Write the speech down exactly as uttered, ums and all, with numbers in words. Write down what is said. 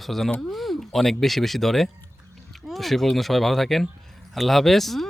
যেন অনেক বেশি বেশি ধরে। তো সে পর্যন্ত সবাই ভালো থাকেন, আল্লাহ হাফেজ।